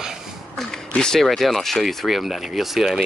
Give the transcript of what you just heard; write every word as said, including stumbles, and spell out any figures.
You stay right there and I'll show you three of them down here. You'll see what I mean.